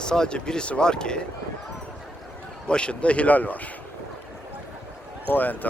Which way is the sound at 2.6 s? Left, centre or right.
Centre.